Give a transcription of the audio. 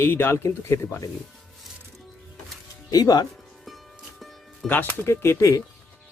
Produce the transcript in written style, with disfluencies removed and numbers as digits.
এই ডাল কিন্তু খেতে পারেনি। এইবার গাছটিকে কেটে।